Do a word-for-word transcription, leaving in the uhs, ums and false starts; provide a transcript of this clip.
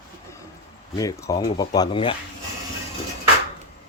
นี่ของอุปกรณ์ตรงเนี้ย